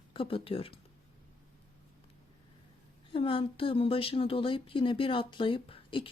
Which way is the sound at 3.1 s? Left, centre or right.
Left.